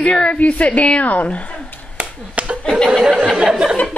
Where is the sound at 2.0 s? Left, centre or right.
Right.